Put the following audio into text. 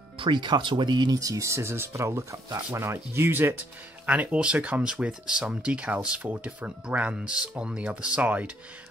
pre-cut or whether you need to use scissors, but I'll look up that when I use it. And it also comes with some decals for different brands on the other side.